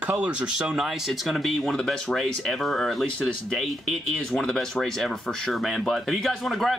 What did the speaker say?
Colors are so nice. It's going to be one of the best Reys ever, or at least to this date. It is one of the best Reys ever for sure, man. But if you guys want to grab